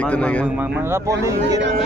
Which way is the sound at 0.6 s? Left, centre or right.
Centre.